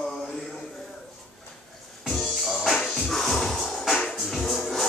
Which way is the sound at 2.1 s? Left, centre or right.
Centre.